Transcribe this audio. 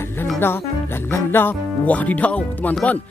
Lala, lala, wadidaw teman-teman.